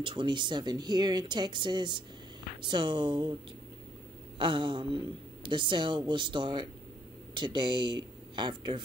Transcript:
27 here in Texas. So the sale will start today after.